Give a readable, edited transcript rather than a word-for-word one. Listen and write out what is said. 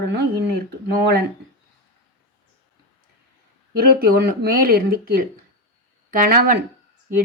இன்னும் இருக்கு, நோலன். 21 மேலிருந்து கீழ். கணவன்.